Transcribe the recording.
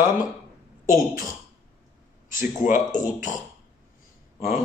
Autre. C'est quoi autre? Hein?